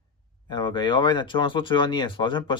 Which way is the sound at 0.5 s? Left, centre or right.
Centre.